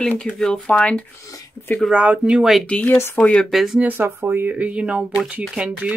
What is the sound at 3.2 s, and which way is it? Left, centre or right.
Speech, left.